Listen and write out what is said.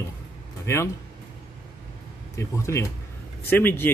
Tá vendo? Não tem curto nenhum. Você medir.